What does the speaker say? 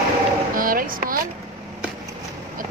Rice hull. At